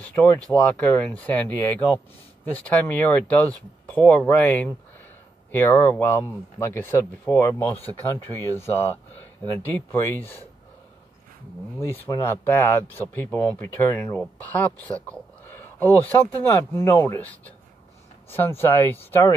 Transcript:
Storage locker in San Diego. This time of year it does pour rain here. Well, like I said before, most of the country is in a deep freeze. At least we're not bad, so people won't be turning into a popsicle. Although something I've noticed since I started